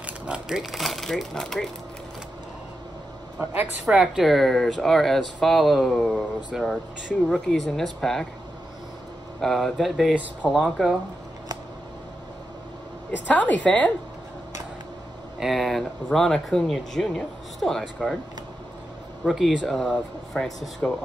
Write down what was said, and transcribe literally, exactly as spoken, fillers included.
Not great, not great, not great. Our X-Fractors are as follows. There are two rookies in this pack. Uh, Vet Base Polanco. Is Tommy Pham? And Ron Acuna Junior Still a nice card. Rookies of Francisco